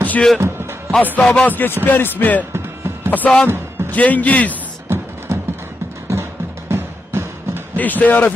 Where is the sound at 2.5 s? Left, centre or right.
Right.